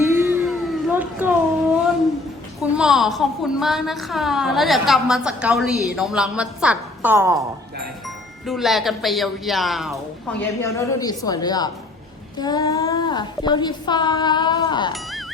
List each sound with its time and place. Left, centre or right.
0.1 s a sound: centre
2.6 s a woman's voice: centre
8.4 s a woman's voice: centre